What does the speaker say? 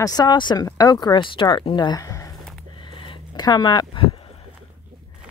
I saw some okra starting to come up.